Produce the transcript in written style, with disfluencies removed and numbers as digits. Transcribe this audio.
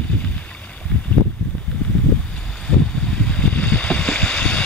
(no speech)